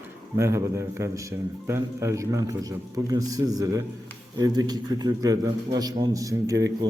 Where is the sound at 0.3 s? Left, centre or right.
Centre.